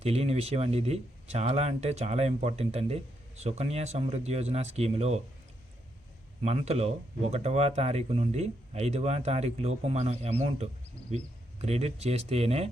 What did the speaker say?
తెలియని విషయం అండి ఇది. చాలా అంటే చాలా ఇంపార్టెంట్ అండి. సుకన్య సమృద్ధి యోజన స్కీమ్లో మంత్లో 1వ తారీఖు నుండి 5వ తారీఖు లోపు మనం అమౌంట్ క్రెడిట్ చేస్తేనే.